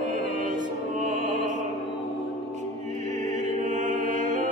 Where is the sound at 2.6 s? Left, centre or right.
Right.